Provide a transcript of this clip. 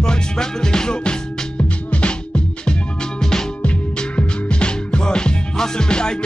Deutschen Rap in den Club. Gott, Hustle mit eigenen.